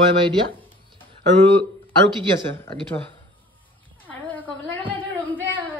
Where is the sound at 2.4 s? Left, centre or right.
Centre.